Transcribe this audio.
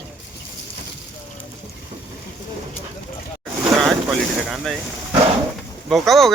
मित्रांनो, आज क्वालिटीचा कांदा आहे. भाऊ, का भाव?